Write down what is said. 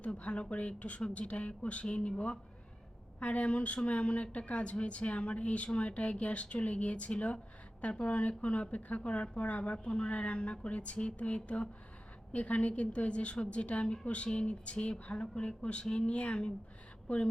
তো ভালো করে একটু সবজিটাকে কষিয়ে নিব। আর এমন সময় এমন একটা কাজ হয়েছে, আমার এই সময়টায় গ্যাস চলে গিয়েছিল। তারপর অনেকক্ষণ অপেক্ষা করার পর আবার পুনরায় রান্না করেছি। তো এই তো এখানে কিন্তু এই যে সবজিটা আমি কষিয়ে নিচ্ছি, ভালো করে কষিয়ে নিয়ে আমি।